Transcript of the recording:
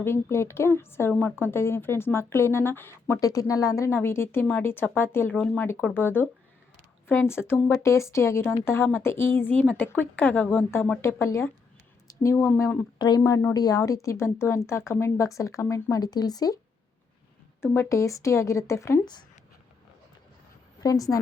Serving ಪ್ಲೇಟ್ಗೆ serve ಮಾಡ್ಕೊತಾ ಇದ್ದೀನಿ ಫ್ರೆಂಡ್ಸ್. ಮಕ್ಕಳು ಏನಾನ ಮೊಟ್ಟೆ ತಿನ್ನಲ್ಲ ಅಂದರೆ ನಾವು ಈ ರೀತಿ ಮಾಡಿ ಚಪಾತಿಯಲ್ಲಿ ರೋಲ್ ಮಾಡಿ ಕೊಡ್ಬೋದು ಫ್ರೆಂಡ್ಸ್. ತುಂಬ ಟೇಸ್ಟಿಯಾಗಿರುವಂತಹ ಮತ್ತು ಈಸಿ ಮತ್ತು ಕ್ವಿಕ್ಕಾಗಿ ಆಗುವಂಥ ಮೊಟ್ಟೆ ಪಲ್ಯ. ನೀವು ಒಮ್ಮೆ ಟ್ರೈ ಮಾಡಿ ನೋಡಿ, ಯಾವ ರೀತಿ ಬಂತು ಅಂತ ಕಮೆಂಟ್ ಬಾಕ್ಸಲ್ಲಿ ಕಮೆಂಟ್ ಮಾಡಿ ತಿಳಿಸಿ. ತುಂಬ ಟೇಸ್ಟಿಯಾಗಿರುತ್ತೆ ಫ್ರೆಂಡ್ಸ್. ಫ್ರೆಂಡ್ಸ್, ನಾನು.